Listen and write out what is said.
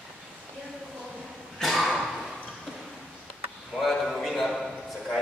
Moja domovina, zakaj?